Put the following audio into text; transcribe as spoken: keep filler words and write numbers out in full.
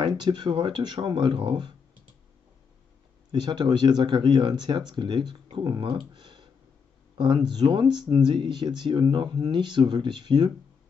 Ein Tipp für heute, schauen wir mal drauf. Ich hatte euch ja Zakaria ans Herz gelegt. Gucken wir mal. Ansonsten sehe ich jetzt hier noch nicht so wirklich viel.